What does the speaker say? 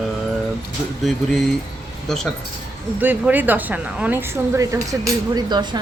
2 ভরি 10 আনা। 2 ভরি 10 আনা, অনেক সুন্দর। এটা হচ্ছে 2 ভরি 10 আনা।